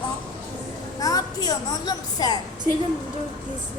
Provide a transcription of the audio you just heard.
Ne yapıyorsun oğlum sen? Selim dur gizli.